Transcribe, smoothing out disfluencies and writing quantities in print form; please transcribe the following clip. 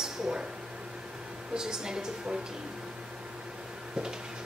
4, which is negative 14.